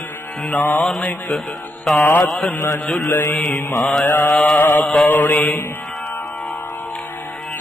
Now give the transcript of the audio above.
नानक साथ न जुलई माया। पौड़ी।